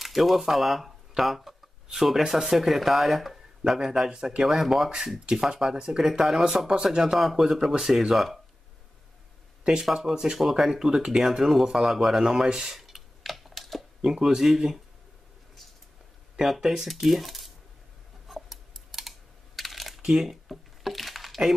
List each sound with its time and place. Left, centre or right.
0.0 s speech: centre
5.9 s speech: centre
10.3 s speech: centre
11.6 s typing: centre
14.0 s speech: centre
16.3 s speech: centre
18.3 s computer keyboard: centre
20.0 s speech: centre
20.4 s a sound: centre